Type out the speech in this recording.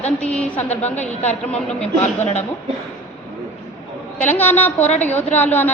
వర్ధంతి సందర్భంగా ఈ కార్యక్రమంలో మేము పాల్గొనడము. తెలంగాణ పోరాట యోధురాలు.